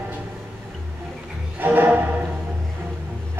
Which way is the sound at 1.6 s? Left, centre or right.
Right.